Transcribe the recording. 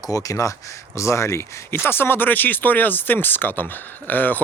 Кіна взагалі. І та сама, до речі, історія з тим скатом.